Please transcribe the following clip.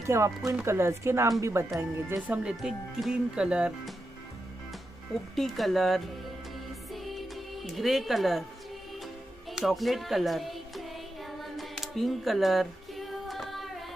हम आपको इन कलर्स के नाम भी बताएंगे। जैसे हम लेते हैं ग्रीन कलर, पोपटी colour, grey colour, chocolate colour, pink colour.